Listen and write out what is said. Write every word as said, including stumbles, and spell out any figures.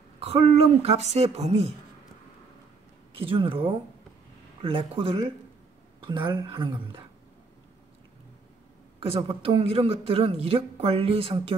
Column 값의 범위 기준으로 레코드를 분할하는 겁니다. 그래서 보통 이런 것들은 이력 관리 성격.